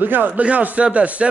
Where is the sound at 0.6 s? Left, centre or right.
Right.